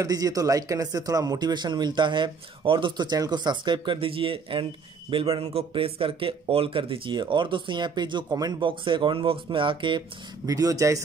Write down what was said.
कर दीजिए, तो लाइक करने से थोड़ा मोटिवेशन मिलता है। और दोस्तों चैनल को सब्सक्राइब कर दीजिए and bell button को प्रेस करके ऑल कर दीजिए। और दोस्तों यहाँ पे जो कमेंट बॉक्स है, कमेंट बॉक्स में आके वीडियो जैसा।